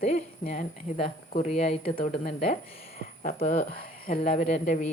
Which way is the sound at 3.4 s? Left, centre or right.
Left.